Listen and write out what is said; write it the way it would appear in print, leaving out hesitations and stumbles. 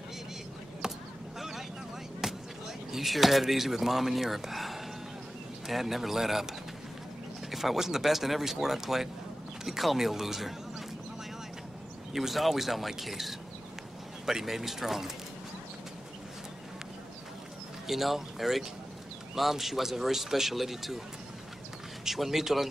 You sure had it easy with Mom in Europe. Dad never let up. If I wasn't the best in every sport I played, he'd call me a loser. He was always on my case, but he made me strong. You know, Eric, Mom, she was a very special lady too. She wanted me to learn.